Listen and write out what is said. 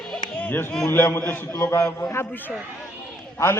हेच मूल्यामध्ये शिकलो काय आपण? आभूषण. आले.